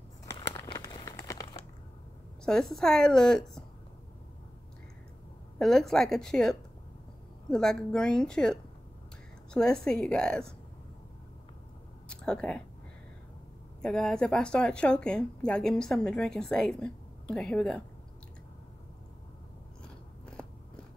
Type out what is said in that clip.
So this is how it looks. It looks like a chip. It looks like a green chip. So let's see, you guys. Okay. You guys, if I start choking, y'all give me something to drink and save me. Okay, here we go.